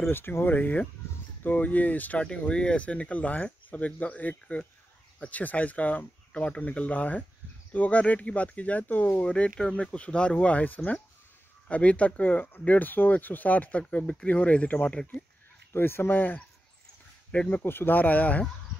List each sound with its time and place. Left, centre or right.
0.1 s speech: left
2.2 s speech: left
9.2 s speech: left
15.7 s speech: left
17.5 s speech: left